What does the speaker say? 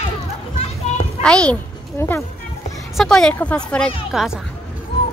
Aí, então, essa coisa que eu faço fora de casa.